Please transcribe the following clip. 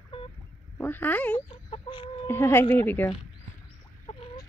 Well, hi. Hi, baby girl.